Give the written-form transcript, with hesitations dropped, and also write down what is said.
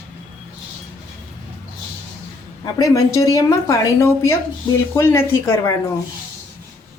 આપણે મંચુરિયનમાં પાણીનો ઉપયોગ બિલકુલ નથી કરવાનો.